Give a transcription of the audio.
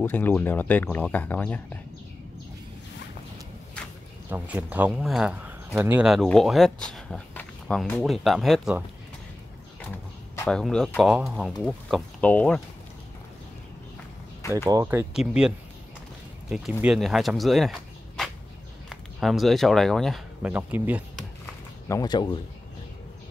Thanh Lùn đều là tên của nó cả các bác nhé. Đây. Dòng truyền thống gần như là đủ bộ hết. Hoàng Vũ thì tạm hết rồi. Vài hôm nữa có Hoàng Vũ Cẩm Tố này. Đây có cây kim biên. Cây kim biên thì 250 này. 250 chậu này các bác nhé. Bạch ngọc kim biên. Đóng vào chậu gửi.